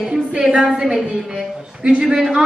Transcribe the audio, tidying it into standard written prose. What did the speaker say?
Kimseye benzemediğimi, gücümün.